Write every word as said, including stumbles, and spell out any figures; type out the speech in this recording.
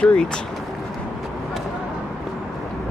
Street.